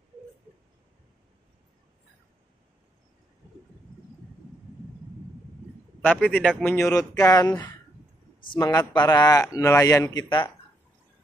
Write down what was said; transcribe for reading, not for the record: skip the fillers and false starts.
Tapi tidak menyurutkan semangat para nelayan kita.